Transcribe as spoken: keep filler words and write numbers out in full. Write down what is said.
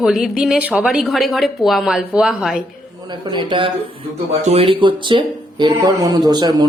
হোলির দিনে সবারই ঘরে ঘরে পোয়া মালপোয়া হয়। মন এখন এটা তৈরি করছে, এরপর মনু ধোসার।